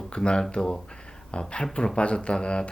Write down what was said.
그날 또 8% 빠졌다가.